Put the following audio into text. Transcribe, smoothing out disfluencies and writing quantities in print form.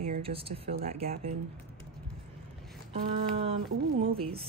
Here just to fill that gap in. Ooh, movies.